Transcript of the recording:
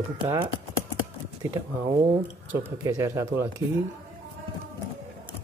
Buka, tidak mau, coba geser satu lagi.